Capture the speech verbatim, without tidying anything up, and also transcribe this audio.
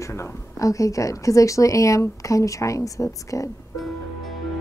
No. Okay, good. Because actually I am kind of trying, so that's good.